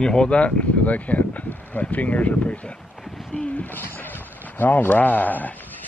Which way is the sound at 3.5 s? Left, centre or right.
Left.